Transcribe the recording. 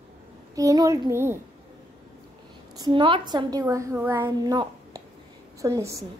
Plain old me. It's not somebody who I am not. So listen.